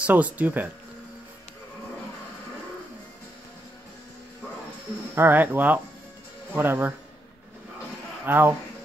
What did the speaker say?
So stupid. Alright, well, whatever. Ow.